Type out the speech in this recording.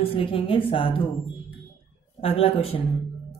लिखेंगे साधु। अगला क्वेश्चन है।